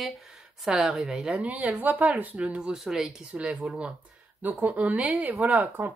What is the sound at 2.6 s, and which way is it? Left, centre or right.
Speech, centre.